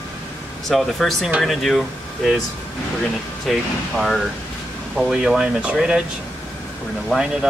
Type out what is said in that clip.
So the first thing we're going to do is we're going to take our pulley alignment straight edge, we're going to line it